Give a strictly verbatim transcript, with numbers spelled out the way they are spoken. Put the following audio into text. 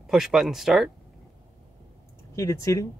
Push button start, heated seating,